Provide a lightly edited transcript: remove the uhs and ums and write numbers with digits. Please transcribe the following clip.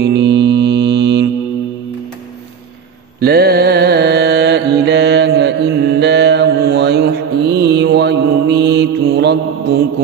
لا إله إلا هو يحيي ويميت ربكم.